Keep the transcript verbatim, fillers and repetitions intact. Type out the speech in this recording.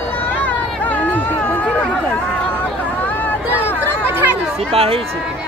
सिपाही।